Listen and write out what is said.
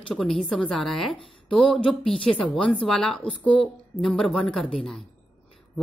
बच्चों को नहीं समझ आ रहा है तो जो पीछे से वंस वाला उसको नंबर 1 कर देना है।